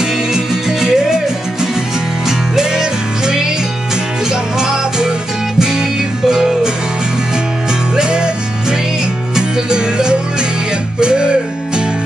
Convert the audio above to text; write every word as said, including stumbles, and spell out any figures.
Yeah. Let's drink to the hardworking people. Let's drink to the lowly at birth.